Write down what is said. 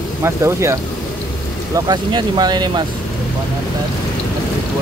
Mas Daus ya. Lokasinya di mana ini, Mas? Depan MTs Negeri 2.